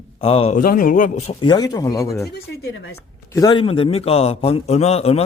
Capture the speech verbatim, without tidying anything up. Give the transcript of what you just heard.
아, 의장님 얼굴 한번 소- 이야기 좀 하려고 해요. 찍으실 때는 말씀. 기다리면 됩니까? 방, 얼마, 얼마?